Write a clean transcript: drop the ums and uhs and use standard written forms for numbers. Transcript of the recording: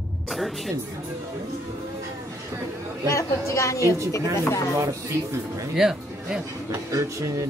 Urchin. こっち側に In Japan, there's a lot of seafood, right? Yeah. Like urchin.